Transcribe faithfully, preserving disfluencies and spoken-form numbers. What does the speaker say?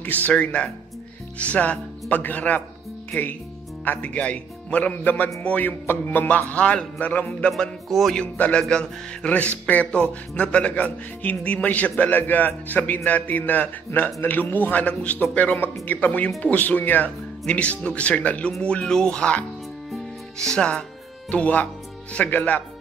Serna sa pagharap kay Ate Guy. Maramdaman mo yung pagmamahal, naramdaman ko yung talagang respeto na talagang hindi man siya talaga sabihin natin na, na, na lumuha ng gusto, pero makikita mo yung puso niya ni Miss Snooky Serna lumuluha sa tuwa, sa galak.